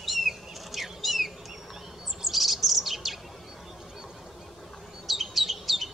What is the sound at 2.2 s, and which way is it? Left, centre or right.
Chirp, centre.